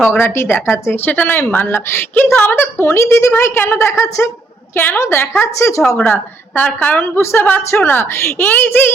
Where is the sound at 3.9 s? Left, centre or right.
Left.